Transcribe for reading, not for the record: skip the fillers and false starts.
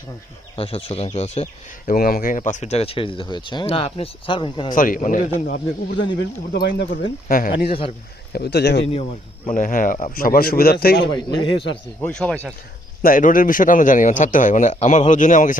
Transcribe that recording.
7.5 শতাংশ আছে এবং আমাকে এখানে 5 ফিট জায়গা ছেড়ে দিতে হয়েছে। হ্যাঁ। না, আপনি ছাড়বেন কেন? Sorry, মানে রোডের জন্য আপনি উপরে নিবেন, উপরে বারিন্দা করবেন। হ্যাঁ। আর নিচে ছাড়বেন। তো যাই হোক, এটাই নিয়ম আর কি। মানে হ্যাঁ, সবার সুবিধার্থেই। সবাই ওই হে ছাড়ছে, ওই সবাই ছাড়ছে। না, এই রোডের বিষয়টা আমরা জানি, মানে ছাড়তে হয়, মানে আমার ভালোর জন্য আমাকে।